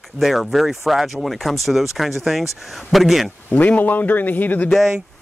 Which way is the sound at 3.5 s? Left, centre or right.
Left.